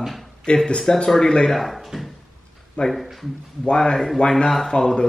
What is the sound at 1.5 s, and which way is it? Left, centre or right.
Speech, centre.